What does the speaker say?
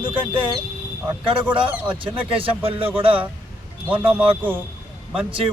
ఎందుకంటే అక్కడ కూడా ఆ చిన్న కేశంపల్లిలో కూడా మొన్న మాకు మంచి